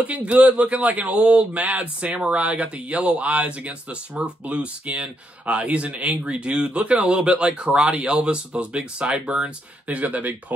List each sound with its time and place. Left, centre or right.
0.2 s speech: right
9.4 s speech: right